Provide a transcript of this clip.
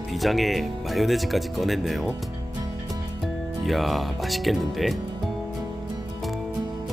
비장의 마요네즈까지 꺼냈네요. 이야, 맛있겠는데?